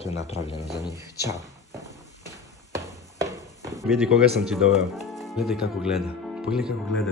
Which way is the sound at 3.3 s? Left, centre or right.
Centre.